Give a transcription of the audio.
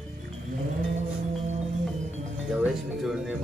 Ya wis, videone.